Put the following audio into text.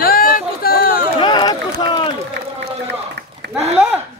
ଜୟ କୋଶଲ। ଜୟ କୋଶଲ। ନାହେଲେ।